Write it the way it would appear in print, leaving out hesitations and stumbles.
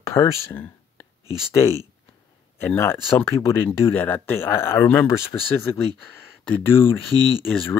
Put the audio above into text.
Person, he stayed. And not some people didn't do that. I think I remember specifically the dude, he is.